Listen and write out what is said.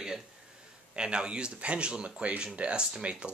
And now use the pendulum equation to estimate the